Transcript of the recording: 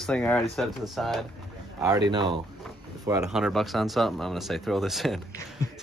Thing I already set it to the side. I already know if we're at $100 on something, I'm gonna say throw this in.